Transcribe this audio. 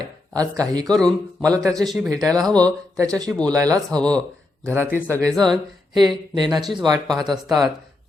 आज काही करून मला त्याच्याशी भेटायला हवं, त्याच्याशी बोलायलाच हवं. घरातील सगळेजण हे नैनाचीच वाट पाहत असतात.